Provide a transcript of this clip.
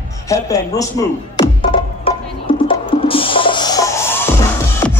Headbang real smooth.